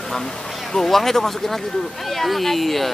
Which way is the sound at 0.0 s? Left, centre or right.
Centre.